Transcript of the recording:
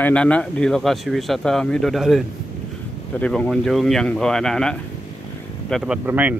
Main anak di lokasi wisata Midodareni. Jadi pengunjung yang bawa anak-anak ada tempat bermain.